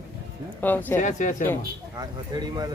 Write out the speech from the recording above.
છે છે છે. હથેળીમાં.